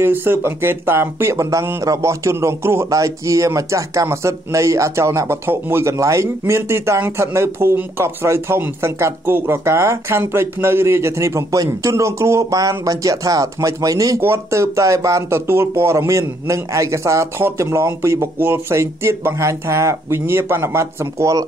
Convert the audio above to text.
ស៊ើបអង្កេតតាមពាក្យបណ្ដឹងរបស់ជនរងគ្រោះដែលជាម្ចាស់កម្មសិទ្ធិនៃអចលនវត្ថុមួយកន្លែងមានទីតាំងស្ថិតនៅភូមិកប់ស្រូវធំសង្កាត់គោករកាខណ្ឌព្រែកព្នៅរាជធានីភ្នំពេញ។ ជនរងគ្រោះបានបញ្ជាក់ថាថ្មីៗនេះគាត់ទើបតែបានទទួលព័ត៌មាននិងឯកសារថតចម្លងពីបុគ្គលផ្សេងទៀតបង្ហាញថាវិញ្ញាបនបត្រសម្គាល់